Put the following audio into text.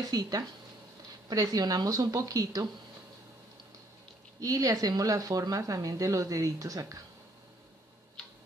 Presionamos un poquito y le hacemos las formas también de los deditos acá.